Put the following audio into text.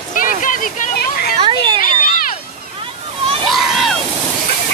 Here he comes, he's gonna water. Oh yeah.